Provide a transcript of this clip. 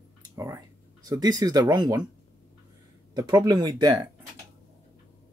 All right, so this is the wrong one. The problem with that,